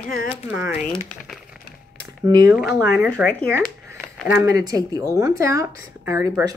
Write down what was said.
I have my new aligners right here, and I'm going to take the old ones out. I already brushed